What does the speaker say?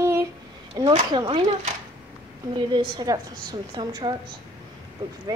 In North Carolina. Look at this. I got some thumb charts. Looks very